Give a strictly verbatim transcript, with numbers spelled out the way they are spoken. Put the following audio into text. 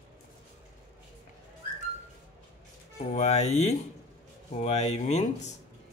Y, Y means.